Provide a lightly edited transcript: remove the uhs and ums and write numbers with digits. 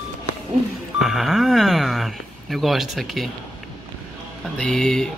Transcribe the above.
Ah, eu gosto disso aqui. Cadê?